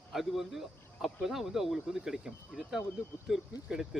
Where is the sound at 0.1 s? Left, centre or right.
Centre.